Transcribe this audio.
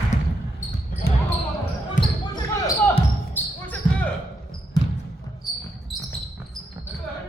볼 체크! 볼 체크!